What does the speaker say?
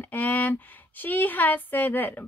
And she has said that